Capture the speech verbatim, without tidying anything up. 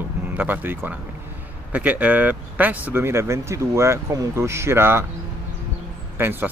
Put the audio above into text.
Da parte di Konami. Perché eh, P E S duemilaventidue comunque uscirà, penso a